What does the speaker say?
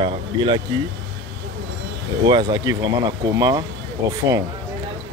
Abelaki, oyo azalaki vraiment na coma profond.